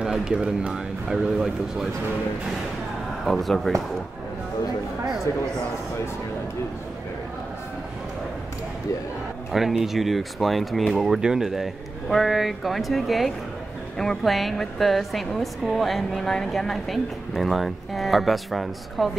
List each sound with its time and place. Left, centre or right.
0.0 s speech: centre
3.3 s a woman's voice: centre
9.5 s a woman's voice: centre